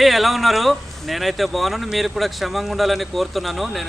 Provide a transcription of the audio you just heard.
ఎలా ఉన్నారు? నేనైతే బాగున్నాను, మీరు కూడా క్షేమంగా ఉండాలని కోరుతున్నాను. నేను.